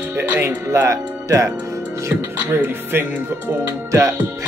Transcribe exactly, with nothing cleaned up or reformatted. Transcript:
It ain't like that. You really think all that.